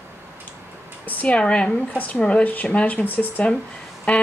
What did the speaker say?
CRM, Customer Relationship Management System,